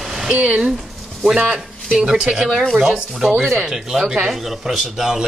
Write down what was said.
In. We're not being particular. We're just fold it in. Particular, because we're going to press it down.